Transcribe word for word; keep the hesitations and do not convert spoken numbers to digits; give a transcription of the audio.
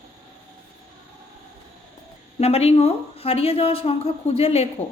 Numbering ও, হারিয়ে যাওয়া সংখ্যা খুঁজে লেখো।